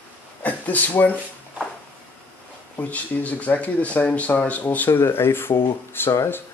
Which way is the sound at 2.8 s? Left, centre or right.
Centre.